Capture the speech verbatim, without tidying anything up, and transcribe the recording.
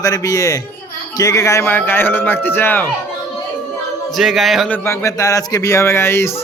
তাড়াতাড়ি বিয়ে। কে কে গায়ে মা- গায়ে হলুদ মাখতে চাও? যে গায়ে হলুদ মাখবে তার আজকে বিয়ে হবে গাইস।